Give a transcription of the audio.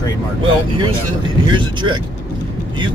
Trademark. Well, here's the trick. You